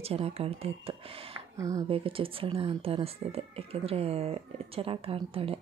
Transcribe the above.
ಚೆನ್ನಾಗಿ ಕಾಣ್ತಾಯಿತ್ತು. ಬೇಗ ಚುಚ್ಸೋಣ ಅಂತ ಅನ್ನಿಸ್ತಿದೆ, ಏಕೆಂದರೆ ಚೆನ್ನಾಗಿ ಕಾಣ್ತಾಳೆ.